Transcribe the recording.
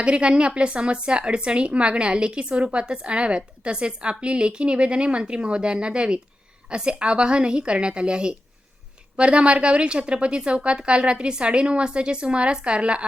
नागरिकांनी आपल्या समस्या, अडचणी, मागण्या लेखी स्वरूपातच आणाव्यात, तसेच आपली लेखी निवेदने मंत्री महोदयांना द्यावीत, असे आवाहनही करण्यात आले आहे. वर्धा मार्गावरील छत्रपती चौकात काल रात्री 9:30 वाजताच्या सुमारास कारला.